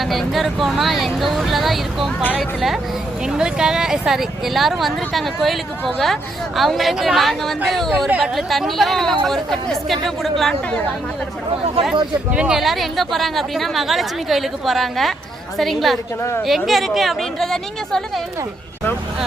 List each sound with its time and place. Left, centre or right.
0.0 s speech: centre
12.3 s speech: centre